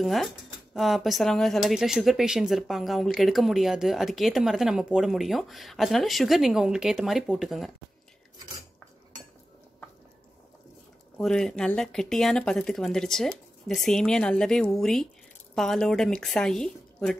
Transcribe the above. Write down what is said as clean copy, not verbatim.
இப்போ சில வீட்டில் சுகர் பேஷண்ட்ஸ் இருப்பாங்க, அவங்களுக்கு எடுக்க முடியாது. அதுக்கேற்ற மாதிரி தான் நம்ம போட முடியும். அதனால சுகர் நீங்கள் உங்களுக்கு ஏற்ற மாதிரி போட்டுக்கோங்க. ஒரு நல்ல கெட்டியான பதத்துக்கு வந்துடுச்சு. இந்த சேமியா நல்லாவே ஊறி பாலோட மிக்ஸ் ஆகி ஒரு